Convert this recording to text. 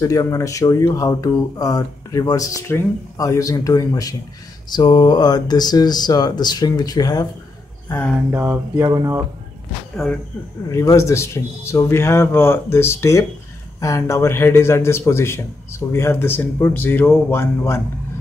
Video I'm going to show you how to reverse string using a Turing machine. So this is the string which we have, and we are going to reverse the string. So we have this tape and our head is at this position. So we have this input 0 1 1.